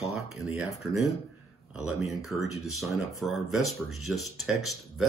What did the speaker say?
O'clock in the afternoon. Let me encourage you to sign up for our Vespers. Just text